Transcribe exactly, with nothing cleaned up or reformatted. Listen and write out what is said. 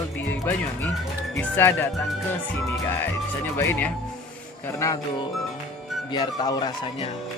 Di Banyuwangi bisa datang ke sini guys, bisa nyobain ya, karena tuh biar tahu rasanya.